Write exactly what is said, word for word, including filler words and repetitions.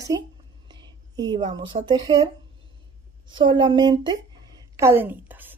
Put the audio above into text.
Así. Y vamos a tejer solamente cadenitas.